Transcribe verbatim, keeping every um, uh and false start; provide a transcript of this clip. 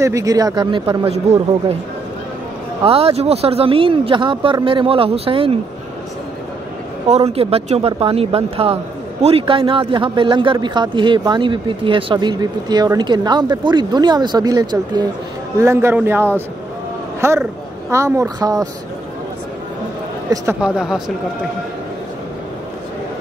भी गिरिया करने पर मजबूर हो गए। आज वो सरज़मीन जहाँ पर मेरे मौला हुसैन और उनके बच्चों पर पानी बंद था, पूरी कायनात यहाँ पे लंगर भी खाती है, पानी भी पीती है, सबील भी पीती है और उनके नाम पे पूरी दुनिया में सबीलें चलती हैं। लंगर और न्याज हर आम और ख़ास इस्तिफ़ादा हासिल करते हैं।